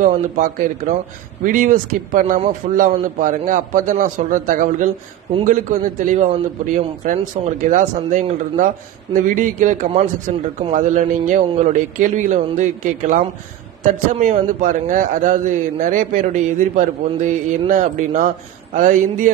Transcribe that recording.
வந்து பார்க்க இருக்கிறோம். வீடியோவை ஸ்கிப் பண்ணாமல் ஃபுல்லாக வந்து பாருங்கள். அப்போ தான் நான் சொல்கிற தகவல்கள் உங்களுக்கு வந்து தெளிவாக வந்து புரியும். ஃப்ரெண்ட்ஸ், உங்களுக்கு ஏதாவது சந்தேகங்கள் இருந்தால் இந்த வீடியோ கீழே கமெண்ட் செக்ஷன் இருக்கும், அதில் நீங்கள் உங்களுடைய கேள்விகளை வந்து கேட்கலாம். தற்சமயம் வந்து பாருங்கள், அதாவது நிறைய பேருடைய எதிர்பார்ப்பு வந்து என்ன அப்படின்னா, அதாவது இந்திய